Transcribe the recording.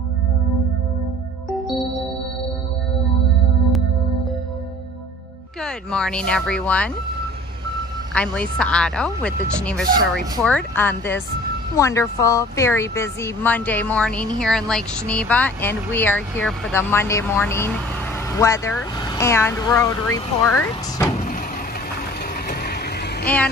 Good morning, everyone. I'm Lisa Otto with the Geneva Shore Report on this wonderful, very busy Monday morning here in Lake Geneva, and we are here for the Monday morning weather and road report. And